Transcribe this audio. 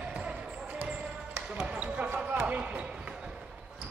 Pięknie.